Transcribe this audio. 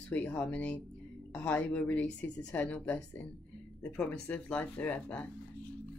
Sweet harmony, Ahai will release his eternal blessing, the promise of life forever.